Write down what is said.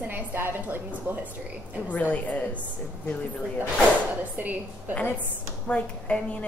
A nice dive into like musical history. It really is. It really, really is. The heart of the city. But and it's like, I mean,